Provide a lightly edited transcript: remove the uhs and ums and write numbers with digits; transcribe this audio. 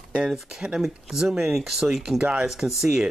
And if you can't, let me zoom in so you guys can see it.